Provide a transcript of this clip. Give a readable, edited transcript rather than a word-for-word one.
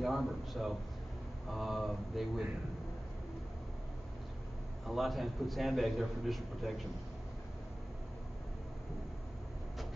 Armored, so they would a lot of times put sandbags there for additional protection.